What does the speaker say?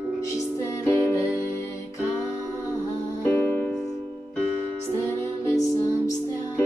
Și stelele cad, stelele să-mi stea.